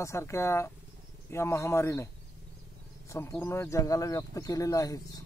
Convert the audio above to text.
सारख्या या महामारीने संपूर्ण जगाला व्याप्त केलेलं आहेच.